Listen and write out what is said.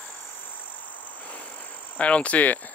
I don't see it.